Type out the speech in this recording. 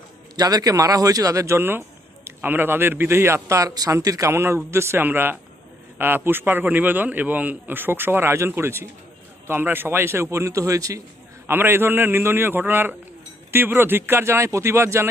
যাদেরকে মারা হয়েছে তাদের জন্য আমরা তাদের বিদেহী আত্মার শান্তির কামনার উদ্দেশ্যে আমরা পুষ্পার্ঘ্য নিবেদন এবং শোকসভার আয়োজন করেছি। তো আমরা সবাই এসে উপনীত হয়েছি। আমরা এই ধরনের নিন্দনীয় ঘটনার তীব্র ধিক্কার জানাই, প্রতিবাদ জানাই।